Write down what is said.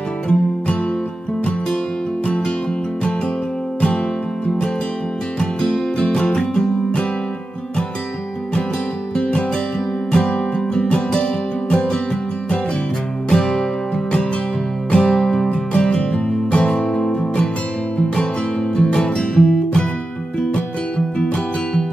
(no speech)